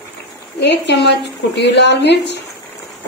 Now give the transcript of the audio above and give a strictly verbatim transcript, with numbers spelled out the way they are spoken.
एक चम्मच कुटी हुई लाल मिर्च।